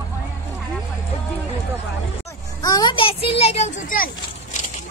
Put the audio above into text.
હવે બેસીને લઈ જાઉં છું, ચાલ.